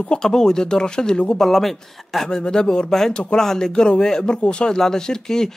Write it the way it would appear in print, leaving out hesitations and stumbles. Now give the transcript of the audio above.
Ku qaban weyday doorashadii lagu ballamay. Axmed Madoobe warbaahinta kula hadlay Garowe markuu soo idlaaday shirkii.